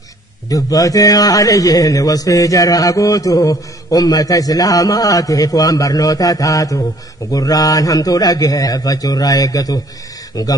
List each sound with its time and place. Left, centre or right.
0.5 s a man's voice: left